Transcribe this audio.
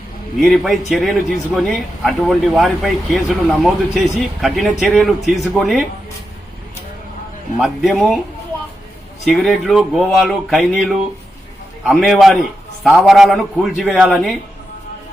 వీరిపై చర్యలు తీసుకొని అటువంటి వారిపై కేసులు నమోదు చేసి కఠిన చర్యలు తీసుకొని మద్యము, సిగరెట్లు, గోవాలు, ఖైనీలు అమ్మేవారి స్థావరాలను కూల్చివేయాలని.